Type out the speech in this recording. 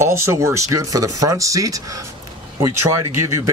Also works good for the front seat. We try to give you